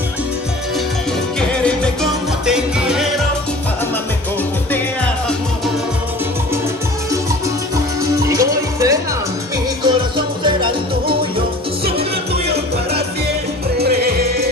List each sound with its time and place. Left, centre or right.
1.4 s music: centre
7.7 s music: centre
13.7 s music: right